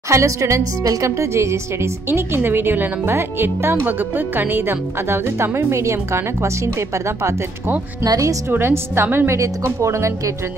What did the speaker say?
Hello students, welcome to JJ Studies. இன்னைக்கு இந்த வீடியோவில் நம்ம 8ஆம் வகுப்பு கணிதம், அதாவது தமிழ் மீடியம்கான கொஸ்டின் பேப்பர் தான் பார்த்துட்டு இருக்கோம். நிறைய ஸ்டூடெண்ட்ஸ் தமிழ் மீடியத்துக்கும் போடுங்கன்னு கேட்டிருந்தீங்க.